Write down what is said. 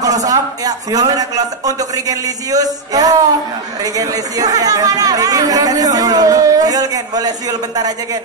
Close up. Ya, kamera close untuk Rigen Lisius ya. Rigen Lisius ya. Rigen Siul, Gen, boleh siul bentar aja, Gen.